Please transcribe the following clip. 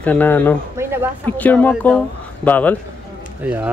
Ka na, no? May nabasa ko Picture mo ko. Bawal? Ayan.